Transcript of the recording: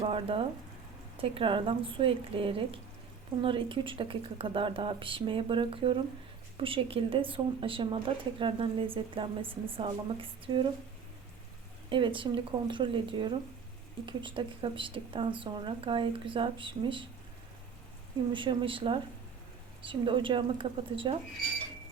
Bardağı tekrardan su ekleyerek bunları 2-3 dakika kadar daha pişmeye bırakıyorum. Bu şekilde son aşamada tekrardan lezzetlenmesini sağlamak istiyorum. Evet, şimdi kontrol ediyorum. 2-3 dakika piştikten sonra gayet güzel pişmiş, yumuşamışlar. Şimdi ocağımı kapatacağım.